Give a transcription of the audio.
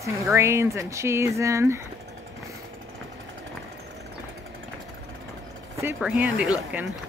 And grains and cheese in. Super handy looking.